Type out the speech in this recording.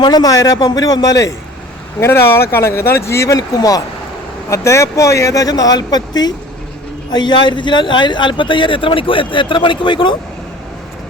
നായര പമ്പിൽ വന്നാലേ ഇങ്ങനെ ഒരാളെ കാണാൻ കഴിയും. ഇതാണ് ജീവൻ കുമാർ. അദ്ദേഹം ഇപ്പോൾ ഏകദേശം 45,000 45,000 എത്ര മണിക്ക് പോയിക്കണു?